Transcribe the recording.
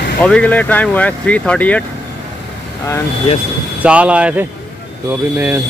अभी के लिए टाइम हुआ है 3:38 एंड यस चाल आए थे, तो अभी मैं।